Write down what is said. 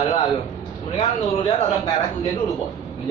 Ada lagi. Mendingan nyuruh dia datang ke RSUD dulu, Bos.